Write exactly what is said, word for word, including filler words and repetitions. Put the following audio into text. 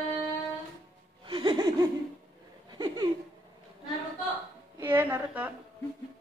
Naruto. Iya, Naruto.